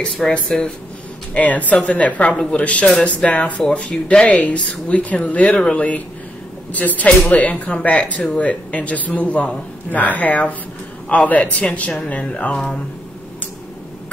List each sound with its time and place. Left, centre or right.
0.0 s speech: centre
1.3 s speech: left
5.5 s speech: centre
5.8 s speech: left